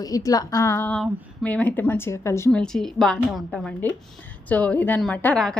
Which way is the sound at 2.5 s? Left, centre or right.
Centre.